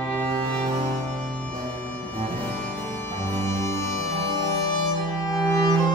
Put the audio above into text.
(no speech)